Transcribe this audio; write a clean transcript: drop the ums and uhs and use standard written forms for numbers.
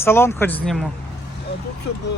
Салон хоч зніму. А тут все.